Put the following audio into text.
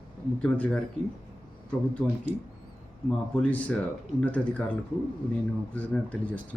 ముఖ్యమంత్రి గారికి, ప్రభుత్వానికి, మా పోలీస్ ఉన్నతాధికారులకు నేను కృతజ్ఞత తెలియజేస్తున్నాను.